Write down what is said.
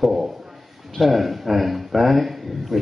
4. Turn and back.